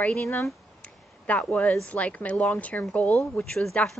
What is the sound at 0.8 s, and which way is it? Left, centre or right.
Speech, left.